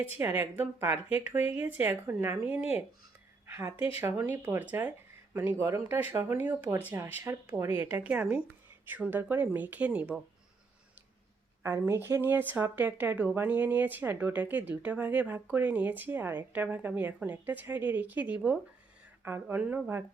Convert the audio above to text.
আর একদম পারফেক্ট হয়ে গিয়েছে। এখন নামিয়ে নিয়ে হাতে সহনীয় পর্যায়ে, মানে গরমটা সহনীয় পর্যায়ে আসার পরে এটাকে আমি সুন্দর করে মেখে নিব। আর মেখে নিয়ে সফট একটা ডো বানিয়ে নিয়েছি। আর ডোটাকে দুটো ভাগে ভাগ করে নিয়েছি। আর একটা ভাগ আমি এখন একটা সাইডে রেখে দিব, আর অন্য ভাগ।